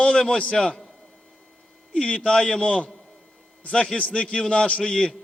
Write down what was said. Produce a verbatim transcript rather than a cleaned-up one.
Молимося і вітаємо захисників нашої.